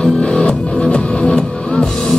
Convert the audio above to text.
(no speech)